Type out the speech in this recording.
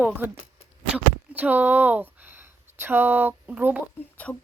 저 로봇 적.